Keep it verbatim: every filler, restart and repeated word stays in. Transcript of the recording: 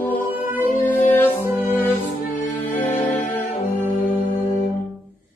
Jesus.